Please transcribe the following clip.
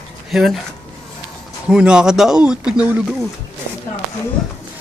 Ayun. Oh, nakakatakot pag nahulog ako.